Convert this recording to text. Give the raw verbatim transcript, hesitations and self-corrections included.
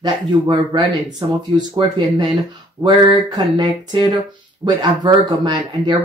that you were running. Some of you Scorpion men were connected with a Virgo man, and there